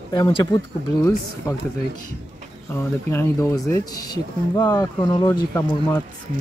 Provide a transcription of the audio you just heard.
Păi am început cu blues foarte vechi, de prin anii 20 și cumva cronologic am urmat.